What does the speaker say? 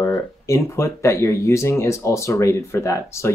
Input that you're using is also rated for that. So